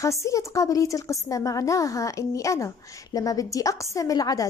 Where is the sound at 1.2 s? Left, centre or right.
Left.